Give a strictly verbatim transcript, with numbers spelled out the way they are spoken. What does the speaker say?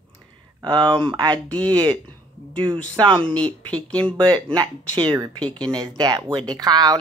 Um, I did do some nitpicking, but not cherry picking, is that what they call